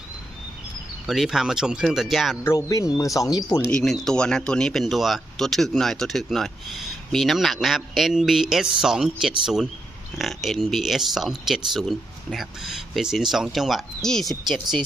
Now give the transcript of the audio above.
วันนี้พามาชมเครื่องตัดหญ้าโรบินมือสองญี่ปุ่นอีกหนึ่งตัวนะ ตัวนี้เป็นตัวถึกหน่อยตัวถึกหน่อย มีน้ำหนักนะครับ NBS 270 NBS 270 นะครับ เป็นสิน2จังหวะ 27 cc.